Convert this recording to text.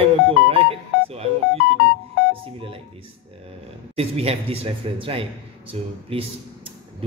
Ago, right? So I want you to do similar like this. Since we have this reference, right? So please.